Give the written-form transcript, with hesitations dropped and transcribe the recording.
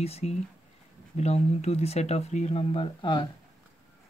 C belonging to the set of real number R.